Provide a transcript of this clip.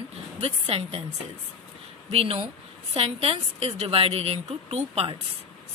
With sentences. We know sentence is divided into two parts.